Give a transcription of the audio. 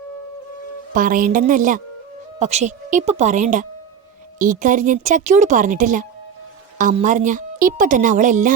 പറയണ്ടെന്നല്ല, പക്ഷേ ഇപ്പൊ പറയണ്ട. ഈ കാര്യം ഞാൻ ചക്കിയോട് പറഞ്ഞിട്ടില്ല. അമ്മ അറിഞ്ഞ ഇപ്പൊ തന്നെ അവളെല്ലാം.